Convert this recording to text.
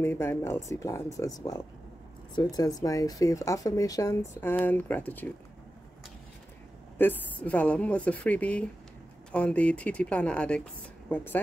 Made by Melcie Plans as well. So it says my fave affirmations and gratitude. This vellum was a freebie on the TT Planner Addicts website.